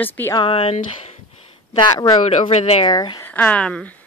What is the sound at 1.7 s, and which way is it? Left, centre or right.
Speech, left.